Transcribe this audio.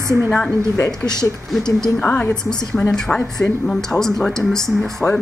Seminaren in die Welt geschickt mit dem Ding, ah, jetzt muss ich meinen Tribe finden und 1000 Leute müssen mir folgen.